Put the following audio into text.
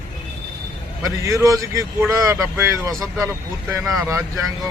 మరి ఈ రోజుకి కూడా 75 వసంతాలు పూర్తయిన రాజ్యాంగం.